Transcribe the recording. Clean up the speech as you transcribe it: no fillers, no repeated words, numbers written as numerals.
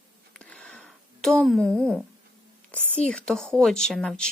Тому всі, хто хоче навчитися,